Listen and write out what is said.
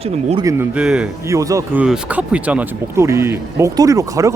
지는 모르겠는데 이 여자 그 스카프 있잖아, 지금 목도리로 가려.